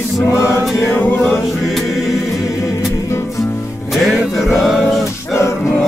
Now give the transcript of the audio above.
Письма не уложить, ветра шторма.